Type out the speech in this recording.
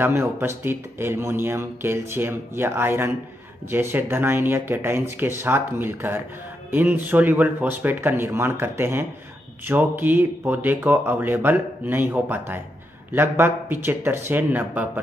में उपस्थित aluminium, calcium या आयरन जैसे धनायन या कैटायंस के साथ मिलकर इनसॉल्युबल फॉस्फेट का निर्माण करते हैं, जो कि पौधे को अवेलेबल नहीं हो पाता है। लगभग 75 से 90।